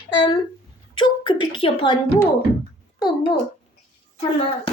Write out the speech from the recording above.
Çok köpük yapan bu. Bu. Tamam.